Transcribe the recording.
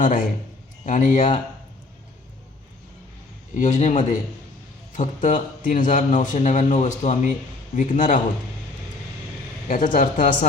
आहे आणि या योजनेमध्ये फक्त 3999 वस्तू आम्ही विकणार आहोत. याचाच अर्थ असा.